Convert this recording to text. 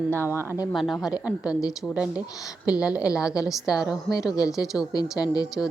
అని మనోహరి అంటుంది. చూడండి పిల్లలు ఎలా గెలుస్తారో, మీరు గెలిచి చూపించండి.